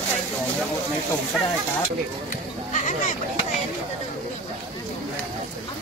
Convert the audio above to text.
ในตุ่มก็ได้ครับ